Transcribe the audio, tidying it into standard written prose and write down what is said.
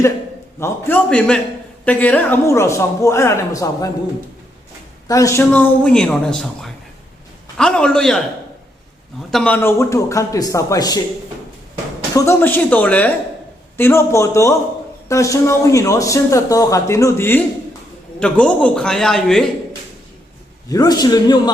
တဲ့နော်ပြောပေမဲ့တကယ်တော့အမှုတော်ဆောင်ဖို့အဲ့ဒါနဲ့မဆောင်ခိုင်းဘူး။သန့်ရှင်းသောဝိညာဉ်တော်နဲ့ဆောင်ခိုင်းတယ်အားလုံးလွတ်ရတယ်နော်တမန်တော်ဝတ္ထုအခန်း1စာပိုဒ်8ထိုသို့မရှိသော်လည်းသင်တို့ပေါ်သို့သန့်ရှင်းသောဝိညာဉ်တော်ဆင်းသက်သောအခါသင်တို့သည်တန်ခိုးကိုခံရ၍ယေရုရှလင်မြို့မှ။